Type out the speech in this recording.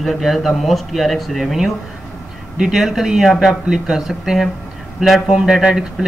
Gets the most TRX revenue। Detail के लिए यहाँ पे आप क्लिक कर सकते हैं। Platform data display.